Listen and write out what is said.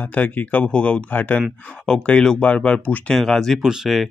था कि कब होगा उद्घाटन, और कई लोग बार बार पूछते हैं गाज़ीपुर से।